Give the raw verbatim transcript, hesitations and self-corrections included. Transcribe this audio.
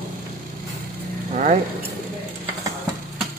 All right.